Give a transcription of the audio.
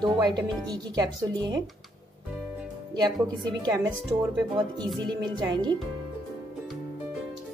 2 vitamin E की capsule लिए हैं। ये आपको किसी भी केमिस्ट स्टोर पे बहुत इजीली मिल जाएंगी।